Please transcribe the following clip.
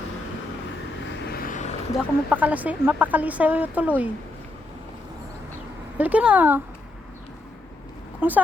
Hindi ako mapakali sa'yo tuloy. Halika na. Kung saan.